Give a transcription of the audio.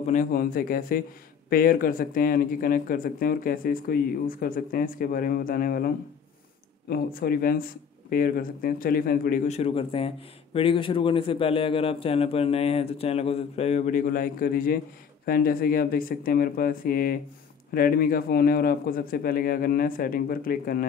अपने फ़ोन से कैसे पेयर कर सकते हैं, यानी कि कनेक्ट कर सकते हैं और कैसे इसको यूज़ कर सकते हैं, इसके बारे में बताने वाला हूँ। Sorry friends, pair कर सकते हैं। चलिए फ्रेंड्स, वीडियो को शुरू करते हैं। वीडियो को शुरू करने से पहले अगर आप चैनल पर नए हैं तो चैनल को सब्सक्राइब और वीडियो को लाइक कर दीजिए। फ्रेंड, जैसे कि आप देख सकते हैं मेरे पास ये रेडमी का फ़ोन है और आपको सबसे पहले क्या करना है, सेटिंग पर क्लिक करना है।